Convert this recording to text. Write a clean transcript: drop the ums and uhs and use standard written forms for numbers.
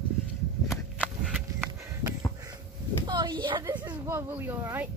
Oh yeah, this is wobbly, alright.